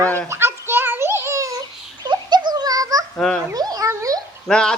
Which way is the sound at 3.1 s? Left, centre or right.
Centre.